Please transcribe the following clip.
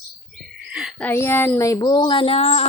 Ayan, may bunga na.